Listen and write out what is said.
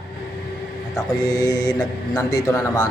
At ako'y nandito na naman.